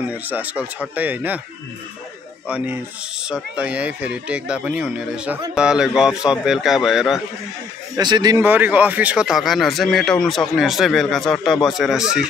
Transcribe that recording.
हुने रहेछ आजकल छट्टै होइन। अनि सट्ट यहीँ फेरि टेक्दा पनि हुने रहेछ। मजाले गफ सफ बेलुका भएर यसै दिनभरिको अफिसको थकानहरू चाहिँ मेटाउनु सक्ने रहेछ बेलुका चट्ट बसेर।